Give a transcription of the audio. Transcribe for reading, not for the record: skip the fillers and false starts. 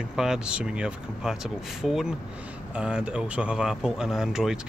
Pad, assuming you have a compatible phone, and I also have Apple and Android.